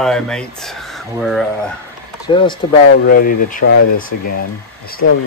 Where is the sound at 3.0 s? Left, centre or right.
Left.